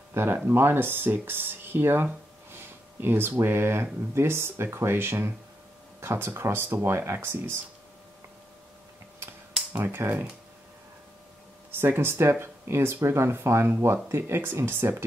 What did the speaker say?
That at minus 6 here is where this equation cuts across the y-axis. Okay. Second step is we're going to find what the x-intercept